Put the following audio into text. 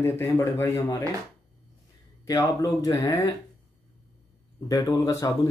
देते हैं बड़े भाई हमारे कि आप लोग जो हैं डेटोल का साबुन।